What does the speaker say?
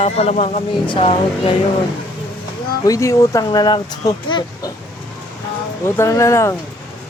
Pa naman kami sahod ngayon. Pwede utang na lang to. Utang na lang.